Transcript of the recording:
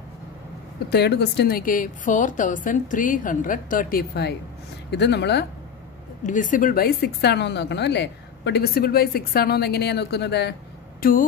Third question നോക്കിയേ, 4335. ഇത് നമ്മൾ ഡിവിസിബിൾ ബൈ 6 ആണോ എന്ന് നോക്കണം അല്ലേ? അപ്പോൾ ഡിവിസിബിൾ ബൈ 6 ആണോ എന്ന് എങ്ങനെയാണ് നോക്കുന്നത്? 2.